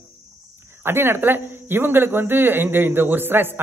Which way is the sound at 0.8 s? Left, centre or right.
Right.